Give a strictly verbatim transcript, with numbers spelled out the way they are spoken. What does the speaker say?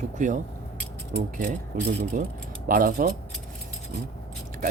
좋고요. 이렇게 돌돌돌돌 말아서 음,